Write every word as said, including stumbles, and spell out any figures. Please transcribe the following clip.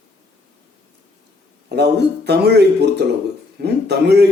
அதாவது தமிழை பொறுத்தளவு, ம், தமிழை.